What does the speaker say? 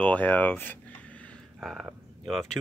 You'll have two